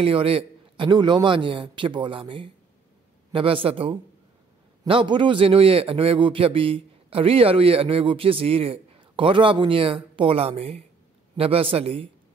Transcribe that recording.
လျော်တဲ့အနုလောမဉာဏ်ဖြစ်ပေါ်လာမယ်။နံပါတ်13နောက်ပုထုဇဉ်တို့ရဲ့အနွယ်ကိုဖျက်ပြီးအရိယာတို့ရဲ့အနွယ်ကိုဖြစ်စေတဲ့ဂေါတြဘူဉာဏ်ပေါ်လာမယ်။နံပါတ်14။